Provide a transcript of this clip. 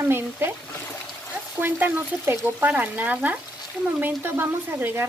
¿Te das cuenta? No se pegó para nada. En este momento vamos a agregar